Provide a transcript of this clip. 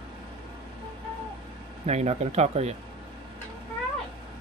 Now you're not going to talk, are you?